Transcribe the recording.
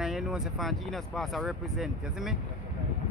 And yuh know seh from Genius Boss a represent, yuh see mi?